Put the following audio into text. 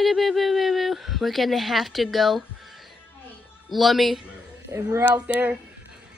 We're gonna have to go. Lummy, if you're out there.